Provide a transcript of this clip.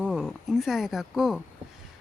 행사해 갖고.